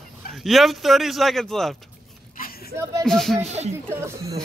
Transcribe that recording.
You have 30 seconds left. No, bend over and touch your toes.